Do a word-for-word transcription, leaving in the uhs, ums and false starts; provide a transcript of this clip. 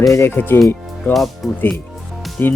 ধরে রেখেছে টপ টুতে। তিন।